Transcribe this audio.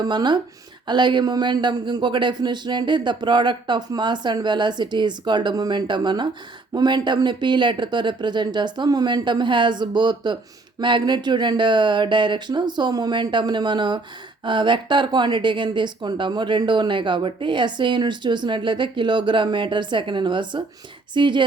మనం అలాగే మొమెంటమ్కి ఇంకొక డెఫినేషన్ ఏంటి? The product of mass and velocity is called momentum అన్న. మొమెంటమ్ని పీ లెటర్తో రిప్రజెంట్ చేస్తాం. Momentum has both magnitude and direction. So మొమెంటమ్ని మనం వెక్టార్ క్వాంటిటీ కింద తీసుకుంటాము, రెండు ఉన్నాయి కాబట్టి. ఎస్ఐ యూనిట్స్ చూసినట్లయితే kilogram meter second inverse. CGS.